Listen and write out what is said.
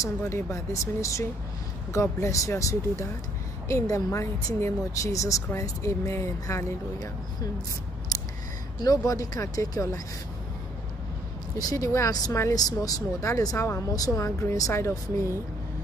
Somebody about this ministry. God bless you as you do that. In the mighty name of Jesus Christ, amen. Hallelujah. Nobody can take your life. You see the way I'm smiling small, small. That is how I'm also angry inside of me.